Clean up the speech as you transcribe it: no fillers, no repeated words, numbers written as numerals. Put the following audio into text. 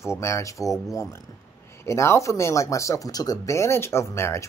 For marriage for a woman. An alpha man like myself who took advantage of marriage.